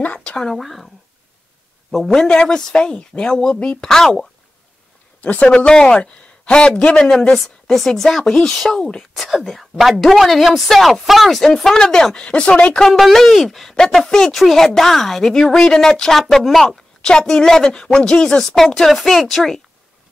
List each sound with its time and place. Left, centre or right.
0.2 s a sound: centre
0.5 s a woman's voice: centre
2.0 s speech: centre
5.2 s a man's voice: left
7.3 s speech: centre
9.1 s a woman's voice: centre; by 12.8 s left
13.0 s a woman's voice: centre
17.0 s a woman's voice: centre